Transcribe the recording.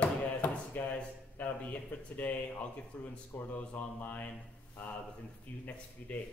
Love you guys, miss you guys. That'll be it for today. I'll get through and score those online within the next few days.